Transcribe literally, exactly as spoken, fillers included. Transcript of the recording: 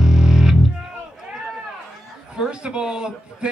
First of all,